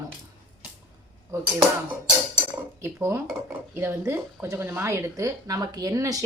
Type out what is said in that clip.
ஓகேவா? இப்போது இதை வந்து கொஞ்சம் கொஞ்சமாக எடுத்து நமக்கு என்ன.